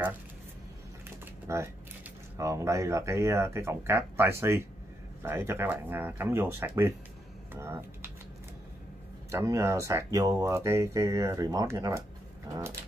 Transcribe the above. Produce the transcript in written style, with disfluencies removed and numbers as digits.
Đây, còn đây là cái cọng cáp Type C để cho các bạn cắm vô sạc pin. Đó. Cắm sạc vô cái remote nha các bạn. Đó.